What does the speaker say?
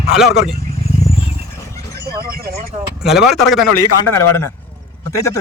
നല്ല ഉറക്കം. നിലപാട് തറക്കെ തന്നെ ഉള്ളൂ. ഈ കാണേണ്ട നിലപാട് തന്നെ പ്രത്യേകിച്ച്.